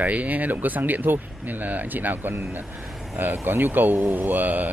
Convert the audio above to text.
Cái động cơ xăng điện thôi, nên là anh chị nào còn có nhu cầu.